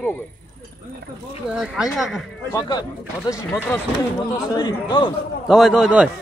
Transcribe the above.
Трогай. Аяғы. Пока, подожди, матрас убери, матрас убери. Давай. Давай, давай, давай.